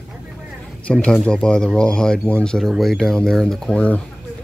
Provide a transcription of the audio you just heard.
Sometimes I'll buy the rawhide ones that are way down there in the corner.